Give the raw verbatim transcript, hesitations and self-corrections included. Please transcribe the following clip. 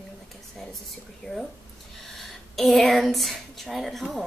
Like I said, is a superhero. And try it at home.